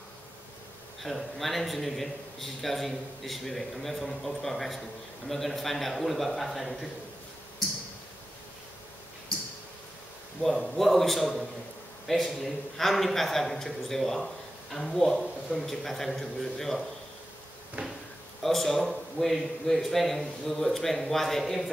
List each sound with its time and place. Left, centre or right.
1.0 s a man's voice: centre
10.4 s a man's voice: centre
17.8 s a sound: centre
18.4 s a man's voice: centre